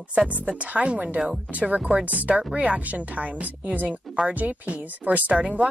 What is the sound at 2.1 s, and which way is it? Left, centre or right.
A woman's voice, right.